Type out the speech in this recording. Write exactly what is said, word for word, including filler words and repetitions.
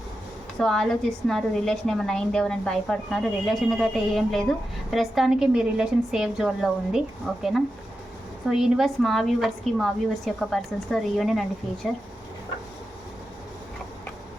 So ఆలోచిస్తున్నారు, relation ఏమైనా అయిందేమోనని భయపడుతున్నారు. రిలేషన్కి అయితే ఏం లేదు, ప్రస్తుతానికి మీ రిలేషన్ సేఫ్ జోన్లో ఉంది, ఓకేనా? సో యూనివర్స్, మా వ్యూవర్స్కి, మా వ్యూవర్స్ యొక్క పర్సన్స్తో reunion and future.